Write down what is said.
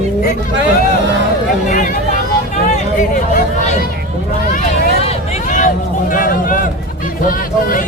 คนเข้า